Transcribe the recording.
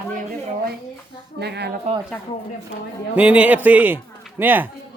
แนวเรียบร้อย นะคะ แล้วก็ชักโครกเรียบร้อยเดี๋ยว นี่นี่ FC เนี่ย